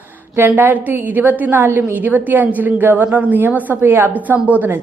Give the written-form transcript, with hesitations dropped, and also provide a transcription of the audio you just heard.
2024-ലും 25-ലും governor നിയമസഭയെ അഭിസംബോധന.